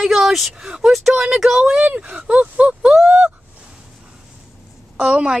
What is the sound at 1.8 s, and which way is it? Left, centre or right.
Speech, right.